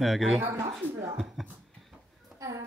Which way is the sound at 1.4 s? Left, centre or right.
Centre.